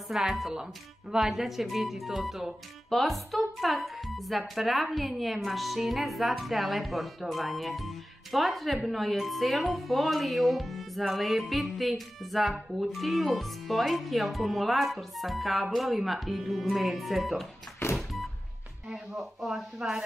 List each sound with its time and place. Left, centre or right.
0.1 s speech: centre
17.9 s a sound: centre
18.9 s speech: centre
19.8 s speech: centre